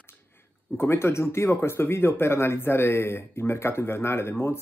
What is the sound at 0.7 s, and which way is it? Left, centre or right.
Speech, left.